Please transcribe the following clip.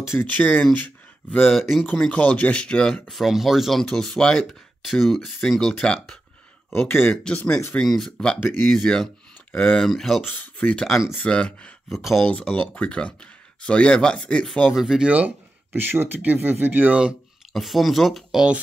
To change the incoming call gesture from horizontal swipe to single tap. Okay, just makes things that bit easier. Helps for you to answer the calls a lot quicker. So yeah, that's it for the video. Be sure to give the video a thumbs up. Also,